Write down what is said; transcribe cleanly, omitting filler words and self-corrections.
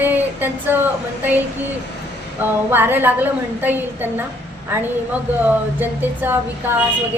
त्यांचं म्हणता येईल की वारं लागलं म्हणता येईल त्यांना आणि मग जनतेचा विकास वगैरे.